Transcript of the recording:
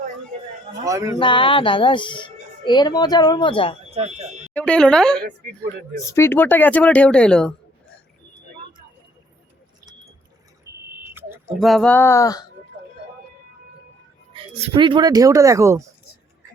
না দাদা, এর মজা আর ওর মজা। ঢেউটা এলো না, স্পিড বোটটা গেছে বলে ঢেউটা এলো। বাবা, স্পিড বোটের ঢেউটা দেখো।